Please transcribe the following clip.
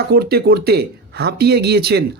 করতে করতে হাঁপিয়ে গিয়েছেন।